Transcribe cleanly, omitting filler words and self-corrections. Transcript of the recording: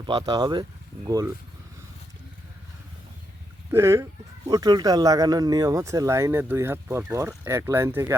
পাতা হবে গোল। পটলটা লাগানোর নিয়ম হচ্ছে লাইনে 2 হাত পর পর এক লাইন থেকে।